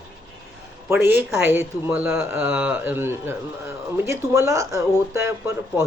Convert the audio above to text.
पण एक आहे तुम्हाला, म्हणजे तुम्हाला होत आहे, पर.